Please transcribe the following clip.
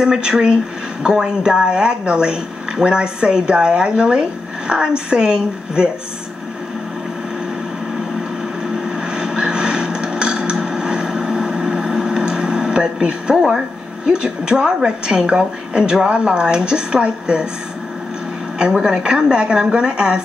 Symmetry going diagonally. When I say diagonally, I'm saying this. But before, you draw a rectangle and draw a line just like this. And we're going to come back and I'm going to ask